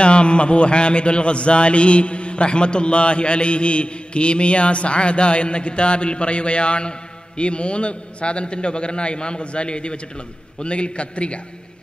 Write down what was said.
അബൂ ഹാമിദുൽ ഗസാലി റഹ്മത്തുള്ളാഹി അലൈഹി കീമിയ സഅദ എന്ന കിതാബിൽ പറയുകയാണ്. ഈ മൂന്ന് സാധനത്തിന്റെ ഉപകരണമായി ഇമാം ഗസാലി എഴുതി വെച്ചിട്ടുള്ളത്. ഒന്നുകിൽ കത്രിക,